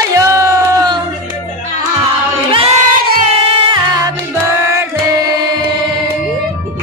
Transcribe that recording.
You. Happy birthday, happy birthday.